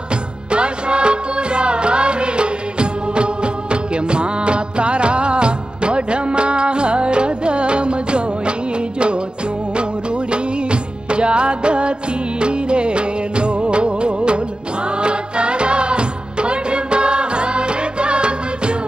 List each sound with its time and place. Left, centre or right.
0.5 s music: right
3.7 s music of bollywood: right
10.3 s music: right